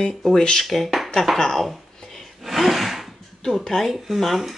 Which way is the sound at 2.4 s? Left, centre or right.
Centre.